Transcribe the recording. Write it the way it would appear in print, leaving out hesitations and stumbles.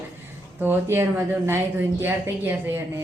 તો અત્યારમાં જો નાહી ધોઈને તૈયાર થઈ ગયા છે અને.